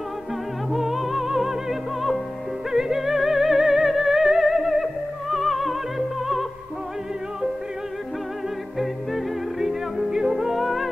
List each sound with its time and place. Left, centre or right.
0.7 s music: centre
8.7 s music: centre